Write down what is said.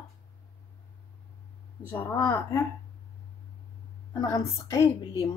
جا رائع. أنا غنسقيه بالليمون.